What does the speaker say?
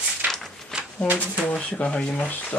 はい、表紙が入りました。